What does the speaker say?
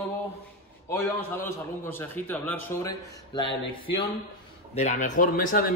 Hoy vamos a daros algún consejito y hablar sobre la elección de la mejor mesa de